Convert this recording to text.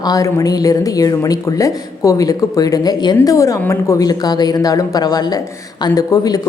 6 மணியிலிருந்து 7 மணிக்குள்ளே கோவிலுக்கு போயிடுங்க. எந்த ஒரு அம்மன் கோவிலுக்காக இருந்தாலும் பரவாயில்ல, அந்த கோவிலுக்கு.